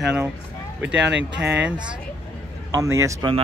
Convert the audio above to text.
Channel. We're down in Cairns on the Esplanade.